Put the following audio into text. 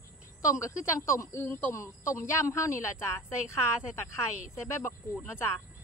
ต้มก็คือจั่งต้มอึ่ง ต้มยำเฮานี่ล่ะจ้ะ ใส่ข่า ใส่ตะไคร้ ใส่ใบบักกูดเนาะจ้ะ